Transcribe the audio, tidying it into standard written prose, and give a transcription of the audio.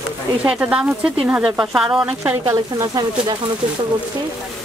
এই শাড়িটার দাম হচ্ছে 3500। আরো অনেক শাড়ি কালেকশন আছে, আমি একটু দেখানোর চেষ্টা করছি।